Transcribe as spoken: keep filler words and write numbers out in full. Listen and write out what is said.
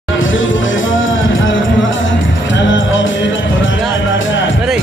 Peraí.